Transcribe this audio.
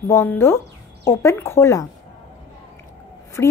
বন্ধ, ওপেন খোলা। ফ্রি।